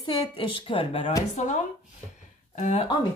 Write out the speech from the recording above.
És körbe rajzolom. Amit